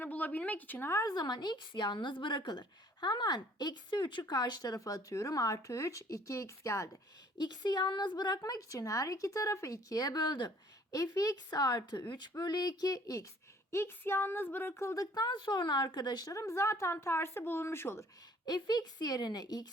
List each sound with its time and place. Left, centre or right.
0.0 s speech: centre
1.0 s a woman's voice: left
7.3 s a woman's voice: left
8.4 s speech: left
10.9 s a woman's voice: left
13.7 s speech: left
15.0 s a woman's voice: left
16.3 s speech: left
18.4 s a woman's voice: left